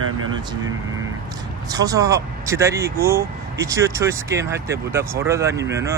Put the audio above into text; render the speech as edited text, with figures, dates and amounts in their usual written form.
뭐냐면은 지금 서서 기다리고 It's Your Choice 게임 할 때보다 걸어 다니면은.